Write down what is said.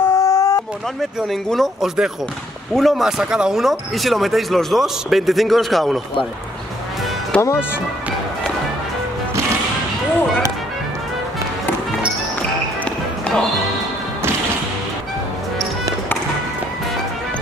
Como no han metido ninguno, os dejo uno más a cada uno. Y si lo metéis los dos, 25 euros cada uno. Vale. Vamos. No.